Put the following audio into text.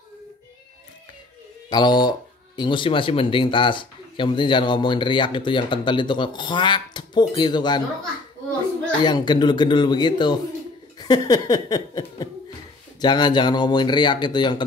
Kalau ingus sih masih mending tas. Yang penting jangan ngomongin riak itu yang kental itu kan, tepuk gitu kan. Yang gendul-gendul begitu. Jangan ngomongin riak itu yang kental.